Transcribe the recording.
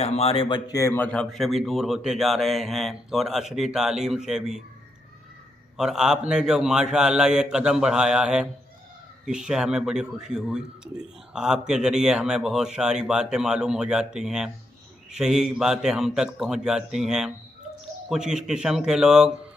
हमारे बच्चे मज़हब से भी दूर होते जा रहे हैं और असरी तालीम से भी। और आपने जो माशाअल्लाह ये कदम बढ़ाया है, इससे हमें बड़ी खुशी हुई। आपके ज़रिए हमें बहुत सारी बातें मालूम हो जाती हैं, सही बातें हम तक पहुंच जाती हैं। कुछ इस किस्म के लोग।